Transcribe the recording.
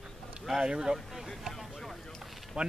All right, here we go.